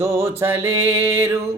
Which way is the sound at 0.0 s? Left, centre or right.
Right.